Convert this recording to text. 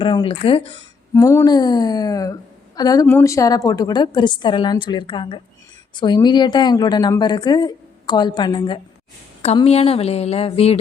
சொல்கிறவங்களுக்கு மூணு, அதாவது மூணு ஷேராக போட்டு கூட பிரித்து தரலான்னு சொல்லியிருக்காங்க. ஸோ இமீடியட்டாக எங்களோட நம்பருக்கு கால் பண்ணுங்கள். கம்மியான விலையில் வீடு.